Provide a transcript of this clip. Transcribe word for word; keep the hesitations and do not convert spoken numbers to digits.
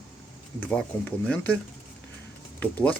Два компоненти, то плат.